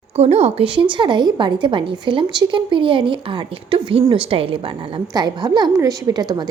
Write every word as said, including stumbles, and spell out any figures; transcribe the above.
কোনো অকেশন ছাড়াই বাড়িতে বানিয়ে ফেললাম চিকেন বিরিয়ানি, আর একটু ভিন্ন স্টাইলে বানালাম, তাই ভাবলাম রেসিপিটা তোমাদের।